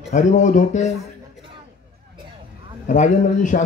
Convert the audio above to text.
Haribhau Dhote, Rajendraji.